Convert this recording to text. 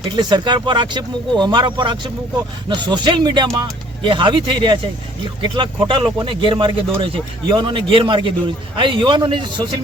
એટલે સરકાર પર આક્ષેપ મૂકો, અમારા પર આક્ષેપ મૂકો અને સોશિયલ મીડિયામાં એ હાવી થઈ રહ્યા છે. એટલે કેટલાક ખોટા લોકોને ગેરમાર્ગે દોરે છે, યુવાનોને ગેરમાર્ગે દોરે છે. આ યુવાનોને સોશિયલ